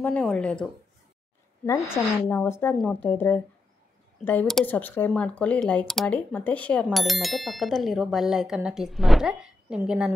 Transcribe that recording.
ಒಳ್ಳೆಯದು. ನನ್ನ ಚಾನಲ್ನ ಹೊಸ್ದಾಗಿ ನೋಡ್ತಾಯಿದ್ರೆ ದಯವಿಟ್ಟು ಸಬ್ಸ್ಕ್ರೈಬ್ ಮಾಡ್ಕೊಳ್ಳಿ, ಲೈಕ್ ಮಾಡಿ ಮತ್ತು ಶೇರ್ ಮಾಡಿ, ಮತ್ತು ಪಕ್ಕದಲ್ಲಿರೋ ಬೆಲ್ ಐಕನ್ನ ಕ್ಲಿಕ್ ಮಾಡಿದ್ರೆ ನಿಮಗೆ ನನ್ನ.